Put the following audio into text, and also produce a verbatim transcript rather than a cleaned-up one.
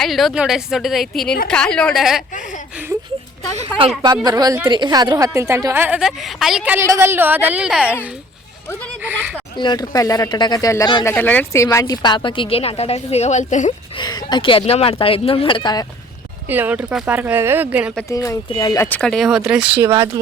ಅಲ್ಲಿ ಇಡೋದು ನೋಡ, ಎಷ್ಟು ದೊಡ್ಡದೈತಿ ನಿನ್ ಕಾಲ್ ನೋಡ. ಹಂಗೆ ಪಾಪ ಬರ್ವಲ್ತ್ರಿ, ಆದ್ರೂ ಹತ್ತು ನಿಂತ ಅದ ಅಲ್ಲಿ ಕಾಲು ಇಡೋದಲ್ಲೋ, ಅದಲ್ಲಿಡ. ಇಲ್ಲಿ ನೋಡ್ರಪ್ಪ, ಎಲ್ಲಾರು ಆಟಾಡಕತ್ತೀವಿ. ಎಲ್ಲರೂ ಒಂದು ಆಟ ಆಡಕ. ಸೀಮಾಂಟಿ ಪಾಪಕ್ಕಿಗೇನು ಆಟ ಆಡಕ್ಕೆ ಸಿಗವಲ್ತ. ಆಕಿ ಅದನ್ನ ಮಾಡ್ತಾಳೆ, ಇದನ್ನ ಮಾಡ್ತಾಳೆ. ಇಲ್ಲಿ ನೋಡ್ರಪ್ಪ, ಪಾರ್ಕ್ ಒಳಗೆ ಗಣಪತಿನೂ ಐತ್ರಿ. ಅಲ್ಲಿ ಆಚ ಕಡೆ ಹೋದ್ರೆ ಶಿವಾದ.